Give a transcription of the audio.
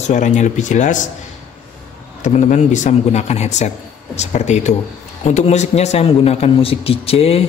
Suaranya lebih jelas, teman-teman bisa menggunakan headset seperti itu. Untuk musiknya saya menggunakan musik DJ.